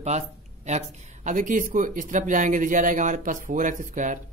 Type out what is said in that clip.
पास x। अब देखिए इसको इस तरफ जाएंगे तो आ जाएगा हमारे पास 4x square.